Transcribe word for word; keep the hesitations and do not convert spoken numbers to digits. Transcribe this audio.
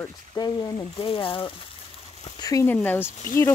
Works day in and day out, preening those beautiful.